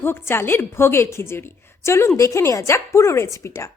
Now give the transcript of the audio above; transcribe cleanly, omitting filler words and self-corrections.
ভোগ চালের ভোগের খিচুড়ি। চলুন দেখে নেওয়া যাক পুরো রেসিপিটা।